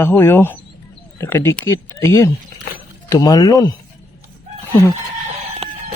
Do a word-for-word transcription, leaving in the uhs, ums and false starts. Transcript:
Kahoy oh. Nakadikit. Ayan. Tumalon.